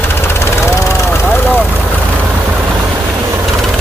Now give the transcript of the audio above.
Tới luôn.